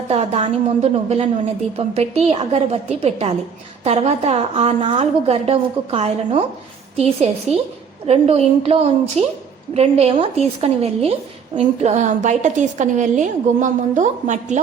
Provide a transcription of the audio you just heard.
దాని ముందు నువ్వుల నూనె దీపం పెట్టి అగరబత్తి పెట్టాలి. తర్వాత ఆ 4 గరుడముఖ కాయలను తీసేసి 2 ఇంట్లో ఉంచి 2 ఏమో తీసుకొని వెళ్ళి ఇంట్లో బయట తీసుకొని వెళ్ళి గుమ్మం ముందు మట్టిలో.